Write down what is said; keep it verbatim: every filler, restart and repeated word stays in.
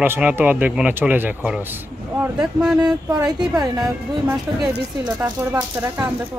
পড়াশোনা তো অর্ধেক মনে হয় চলে যায় খরচ। অর্ধেক মানে পড়াইতেই পারি না, দুই মাস তো গেবি ছিল, তারপর বাচ্চারা কান্দে।